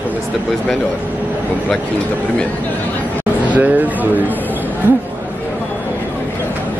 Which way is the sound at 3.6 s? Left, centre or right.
Right.